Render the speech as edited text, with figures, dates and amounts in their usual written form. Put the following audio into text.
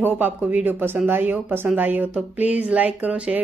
Hope आपको video पसंद आई हो। पसंद आई हो तो प्लीज लाइक करो, शेयर।